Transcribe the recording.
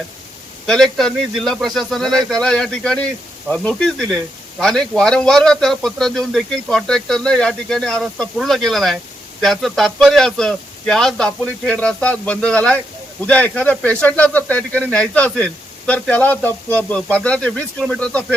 कलेक्टरनी, जिल्हा प्रशासनाने त्याला या ठिकाणी नोटीस दिले. अनेक वारंवार त्याला पत्र देऊन देखील कॉन्ट्रॅक्टरने या ठिकाणी हा रस्ता पूर्ण केला नाही. त्याचं तात्पर्य असं की आज दापोली खेड रस्ता आज बंद झालाय. उद्या एखाद्या पेशंटला जर त्या ठिकाणी न्यायचं असेल तर त्याला 15 ते 20 किलोमीटरचा.